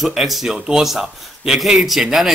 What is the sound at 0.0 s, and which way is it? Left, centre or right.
A man's voice, centre.